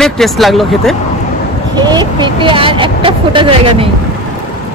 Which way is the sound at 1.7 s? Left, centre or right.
Centre.